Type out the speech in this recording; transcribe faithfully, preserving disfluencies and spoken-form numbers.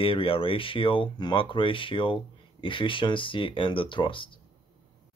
Area ratio, Mach ratio, efficiency and the thrust.